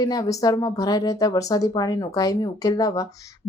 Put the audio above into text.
આ વિસ્તારોમાં ભરાઈ રહેતા વરસાદી પાણીનો કાયમી ઉકેલ લાવવા.